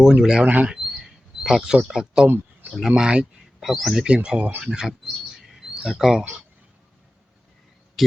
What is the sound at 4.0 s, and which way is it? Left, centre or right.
Speech, centre.